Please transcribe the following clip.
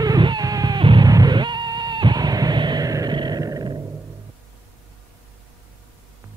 (no speech)